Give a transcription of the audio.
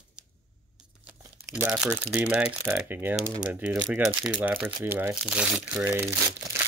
Lapras VMAX pack again. But dude, if we got two Lapras VMAXs, that'd be crazy.